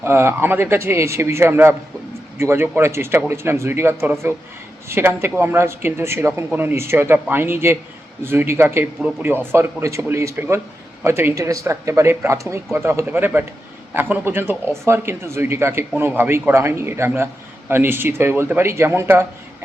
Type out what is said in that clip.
আমাদের কাছে সে বিষয়ে আমরা যোগাযোগ করার চেষ্টা করেছিলাম জুইডিকার তরফেও, সেখান থেকেও আমরা কিন্তু সেরকম কোনো নিশ্চয়তা পাইনি যে জুইডিকাকে পুরোপুরি অফার করেছে বলে ইস্টবেঙ্গল। হয়তো ইন্টারেস্ট থাকতে পারে, প্রাথমিক কথা হতে পারে, বাট এখনও পর্যন্ত অফার কিন্তু জুইডিকাকে কোনোভাবেই করা হয়নি, এটা আমরা নিশ্চিত হয়ে বলতে পারি। যেমনটা